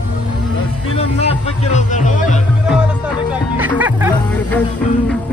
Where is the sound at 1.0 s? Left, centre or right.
Centre.